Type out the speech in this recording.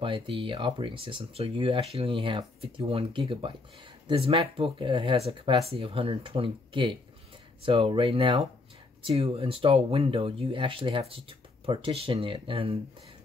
By the operating system. So you actually only have 51 gigabyte. This MacBook has a capacity of 120 gig. So right now, to install Windows, you actually have to partition it, and